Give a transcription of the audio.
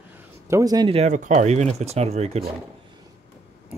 It's always handy to have a car, even if it's not a very good one.